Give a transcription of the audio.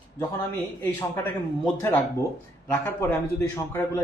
যখন আমি এই সংখ্যাটাকে মধ্যে রাখবো, রাখার পরে আমি যদি এই সংখ্যাগুলো